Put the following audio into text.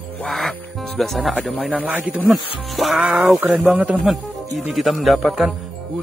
Wah, di sebelah sana ada mainan lagi teman-teman. Wow, keren banget teman-teman. Ini kita mendapatkan.